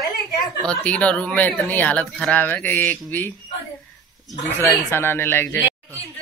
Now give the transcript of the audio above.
और तीनों रूम में इतनी हालत खराब है कि एक भी दूसरा इंसान आने लायक जगह।